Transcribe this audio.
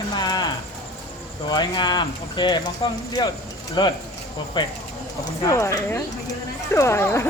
มา สวยงาม โอเค มองกล้องเดียวเลิศ perfect ขอบคุณครับ สวย สวย